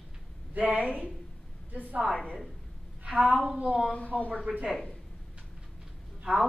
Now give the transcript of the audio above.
They decided how long homework would take. How